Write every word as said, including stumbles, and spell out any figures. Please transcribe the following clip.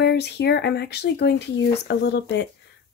Whereas here, I'm actually going to use a little bit